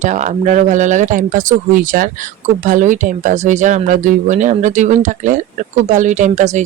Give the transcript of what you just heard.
আমরারও ভালো লাগে, টাইম পাসও হয়ে যায়, খুব ভালোই টাইম পাস হয়ে যায়। আমরা দুই বোনে, আমরা দুই বোন থাকলে খুব ভালোই টাইম পাস হয়ে।